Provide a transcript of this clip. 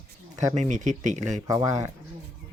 แทบไม่มีที่ติเลยเพราะว่า